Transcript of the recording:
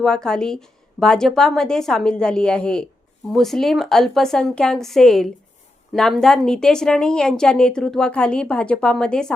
खाली भाजपामध्ये सामील झाली आहे. मुस्लिम अल्पसंख्याक सेल नामदार नितेश राणे यांच्या नेतृत्वाखाली भाजपामध्ये.